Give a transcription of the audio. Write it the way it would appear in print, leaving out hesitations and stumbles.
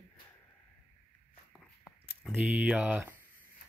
The